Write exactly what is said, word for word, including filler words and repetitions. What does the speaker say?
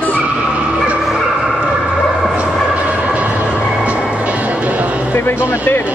Se voi kommenteerida.